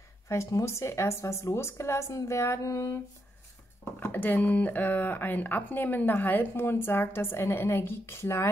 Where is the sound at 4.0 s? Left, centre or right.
Left.